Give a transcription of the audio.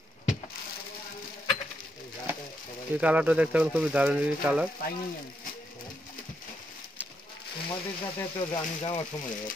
এই কালারটা দেখতে পাবেন, খুবই দারুণ একটি কালার। তোমাদের সাথে তো আমি যাওয়ার সময়।